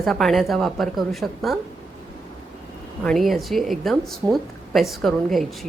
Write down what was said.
असा पाण्याचा वापर करू शकता आणि याची एकदम स्मूथ पेस्ट करून घ्यायची.